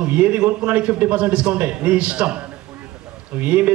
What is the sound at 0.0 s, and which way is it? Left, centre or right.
A man's voice, right.